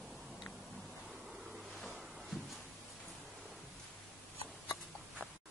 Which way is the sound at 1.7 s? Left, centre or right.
Centre.